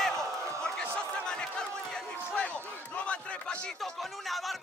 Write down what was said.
Porque yo sé manejar muy bien mi fuego. No van tres patitos con una barba.